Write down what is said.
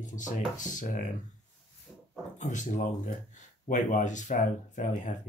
You can see it's obviously longer. Weight-wise, it's fairly heavy.